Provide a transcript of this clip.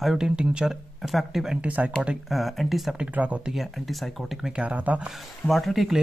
Iodine tincture effective antipsychotic antiseptic drug होती है, antipsychotic में क्या रहा था। वाटर की।